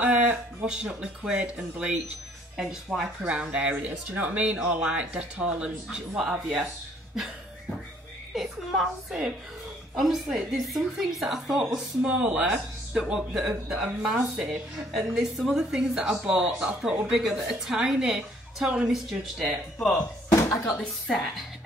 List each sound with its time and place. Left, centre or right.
0.0 s a sound: right
0.8 s a woman's voice: centre
3.2 s speech: centre
8.4 s a woman's voice: centre
20.2 s a sound: left
21.1 s a woman's voice: centre